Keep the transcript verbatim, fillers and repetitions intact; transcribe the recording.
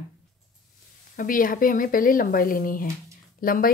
अभी यहाँ पे हमें पहले लंबाई लेनी है। लंबाई।